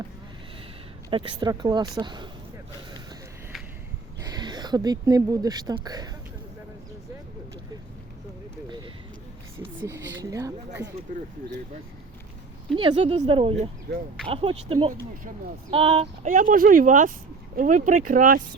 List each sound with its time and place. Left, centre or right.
1.1 s speech: centre
4.2 s speech: centre
9.8 s speech: centre
12.7 s speech: right